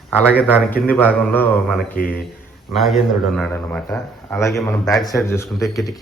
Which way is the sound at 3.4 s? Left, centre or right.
Centre.